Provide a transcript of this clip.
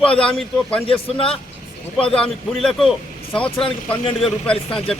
ఉపాధి హామీతో పనిచేస్తున్న ఉపాధి హామీ కూలీలకు సంవత్సరానికి 12,000 రూపాయలు ఇస్తా అని చెప్పి.